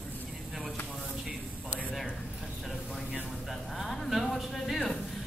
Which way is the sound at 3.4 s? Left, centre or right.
Centre.